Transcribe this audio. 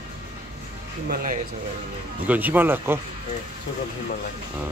히말라야에서 가는 거. 이건 히말라 거? 네, 소금 히말라야.